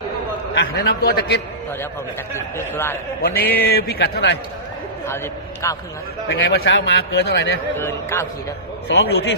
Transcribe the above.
อ่ะแนะนำตัวจักริด สวัสดีครับผมจักริดยุทธสุราช วันนี้พิกัดเท่าไหร่ 39ครึ่งครับ เป็นไงเมื่อเช้ามาเกินเท่าไหร่เนี่ย เกิน9ขีดครับ ซ้อมอยู่ที่